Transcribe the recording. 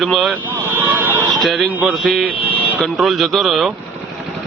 Steering પરથી control જતો રહ્યો.